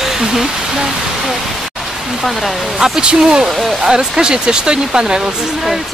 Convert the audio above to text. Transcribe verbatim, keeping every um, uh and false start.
Угу. Да, вот. Не понравилось. А почему, э, расскажите, что не понравилось? Не нравится.